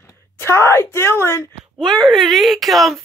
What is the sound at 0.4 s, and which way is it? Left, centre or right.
Speech, left.